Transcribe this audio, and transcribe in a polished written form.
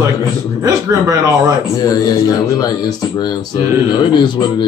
Like Instagram. Instagram been all right. Yeah. We like Instagram, so you know it is what it is.